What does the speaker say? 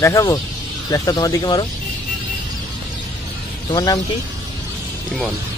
দেখাবো? ফ্ল্যাশটা তোমার দিকে মারো। তোমার নাম কি? ইমন।